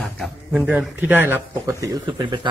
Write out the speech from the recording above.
ครับ เงินเดือนที่ได้รับปกติก็คือเป็นไปตาม